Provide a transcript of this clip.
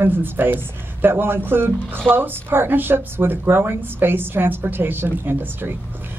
In space that will include close partnerships with a growing space transportation industry.